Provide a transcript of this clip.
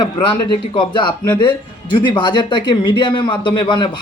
Branded একটি কবজা। আপনাদের যদি বাজেট থাকে মিডিয়ামের মাধ্যমে মানে।